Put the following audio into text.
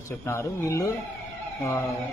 చెప్పినారు. వీళ్ళు.